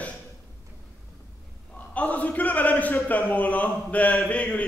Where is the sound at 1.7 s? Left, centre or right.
Left.